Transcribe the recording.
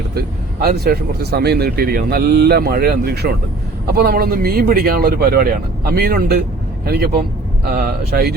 എടുത്ത് അതിനുശേഷം കുറച്ച് സമയം നീട്ടിയിരിക്കുകയാണ്. നല്ല മഴ അന്തരീക്ഷമുണ്ട്. അപ്പോൾ നമ്മളൊന്ന് മീൻ പിടിക്കാനുള്ള ഒരു പരിപാടിയാണ്. അമീനുണ്ട് എനിക്കൊപ്പം, ഷൈജു.